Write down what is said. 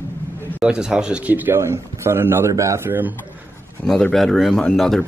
I feel like this house just keeps going. Found another bathroom, another bedroom, another.